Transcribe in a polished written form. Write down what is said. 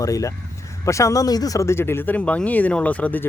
അറിയില്ല. പക്ഷേ അന്നൊന്നും ഇത് ശ്രദ്ധിച്ചിട്ടില്ല, ഇത്രയും ഭംഗി ഇതിനുള്ള ശ്രദ്ധിച്ചിട്ടില്ല.